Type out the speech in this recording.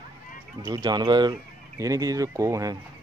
जो जानवर यानी कि जो को हैं।